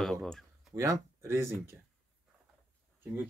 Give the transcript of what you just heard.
Bor. Bu ham rezinka. Kimga.